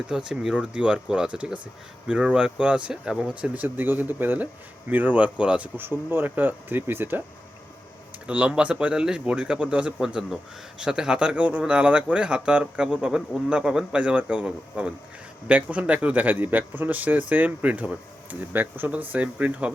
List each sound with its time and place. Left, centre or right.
0.1 s speech: centre
3.5 s speech: right
5.7 s speech: right
8.3 s speech: centre